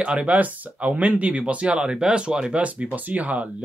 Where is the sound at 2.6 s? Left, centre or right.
Right.